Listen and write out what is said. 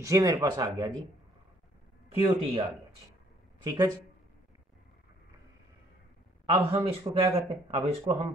ये मेरे पास आ गया जी, QT आ गया जी, ठीक है जी। अब हम इसको क्या करते हैं, अब इसको हम